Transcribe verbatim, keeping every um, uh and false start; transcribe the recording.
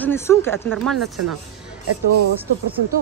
Сумки, это нормальна ціна. Это сто процентов.